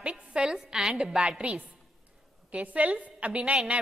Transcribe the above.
Cells and batteries. Okay, cells அப்படின்னா என்ன?